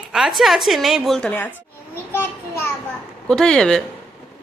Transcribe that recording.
আছে আছে, নেই বলতে নেই, আছে। কোথায় যাবে?